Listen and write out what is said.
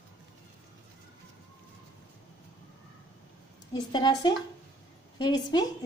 इस तरह से। फिर इसमें।